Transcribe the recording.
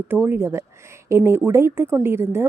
தோழி அவர். என்னை உடைத்து கொண்டிருந்த.